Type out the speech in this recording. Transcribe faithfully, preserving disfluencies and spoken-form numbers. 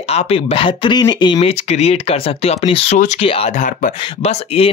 आप एक बेहतरीन इमेज क्रिएट कर सकते हो अपनी सोच के आधार पर। बस ये।